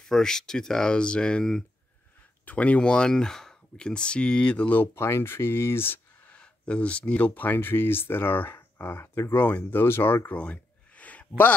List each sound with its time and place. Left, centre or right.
0.0 s speech: centre
2.4 s speech: left
4.9 s speech: left
6.3 s speech: left
9.4 s speech: left
10.3 s a sound: left